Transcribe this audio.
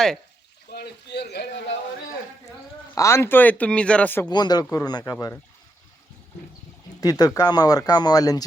आणतोय, तुम्ही जरासं गोंधळ करू नका बरं. तिथं कामावर कामावाल्यांची.